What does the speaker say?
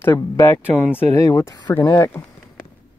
Took back to him and said, hey, what the freaking heck?